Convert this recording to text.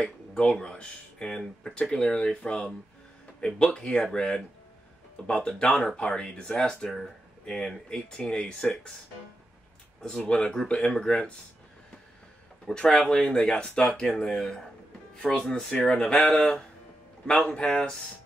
Gold Rush, and particularly from a book he had read about the Donner Party disaster in 1886. This is when a group of immigrants were traveling. They got stuck in the frozen Sierra Nevada mountain pass.